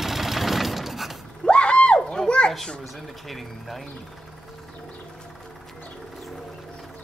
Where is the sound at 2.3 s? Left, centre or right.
Centre.